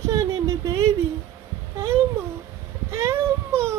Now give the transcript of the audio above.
And the baby. Elmo. Elmo.